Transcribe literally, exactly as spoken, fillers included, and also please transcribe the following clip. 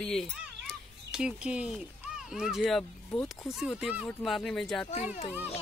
ये क्योंकि मुझे अब बहुत खुशी होती है वोट मारने में जाती हूँ तो।